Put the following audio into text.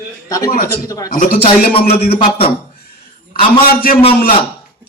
তাদেরকে বিতর্কিত করার আমরা তো চাইলে মামলা দিতে পারতাম। আমার যে মামলা,